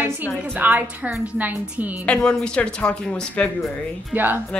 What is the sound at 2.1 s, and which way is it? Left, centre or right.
Speech, centre.